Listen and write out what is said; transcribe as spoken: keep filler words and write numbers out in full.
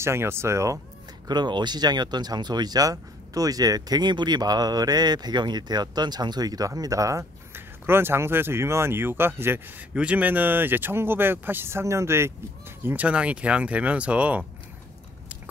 시장이었어요. 그런 어시장이었던 장소이자 또 이제 갱이부리 마을의 배경이 되었던 장소이기도 합니다. 그런 장소에서 유명한 이유가 이제 요즘에는 이제 천구백팔십삼 년도에 인천항이 개항되면서.